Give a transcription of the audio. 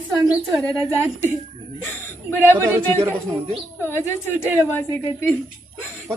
सँग छोडेर जान्थे। बुढाबुढी छुटेर बस्नुहुन्थ्यो? हजुर, छुटेर बसेको थिएँ।